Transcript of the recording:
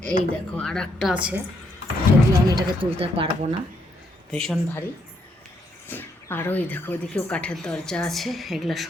এই দেখো আর একটা আছে, যদিও আমি এটাকে তুলতে পারবো না, ভীষণ ভারী। আর ওই দেখো ওদিকেও কাঠের দরজা আছে, এগুলো।